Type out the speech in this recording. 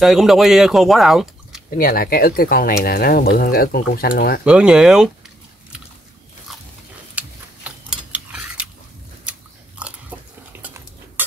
Đây cũng đâu có khô quá đâu. Tính ra là cái ức cái con này là nó bự hơn cái ức con cu xanh luôn á. Bự hơn nhiều.